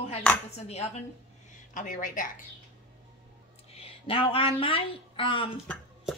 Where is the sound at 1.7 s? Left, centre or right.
Left.